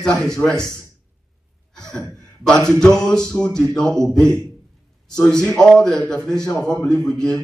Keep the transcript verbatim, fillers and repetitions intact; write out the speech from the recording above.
His rest. But to those who did not obey. So you see all the definition of unbelief we give.